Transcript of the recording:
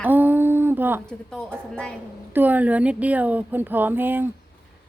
อ๋อบ่ จึงโตเอาสำใน ตัวเหลือนิดเดียวเพิ่นผอมแห้ง